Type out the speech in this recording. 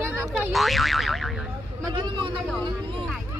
Sa'yo. Maging mga nabunot mo.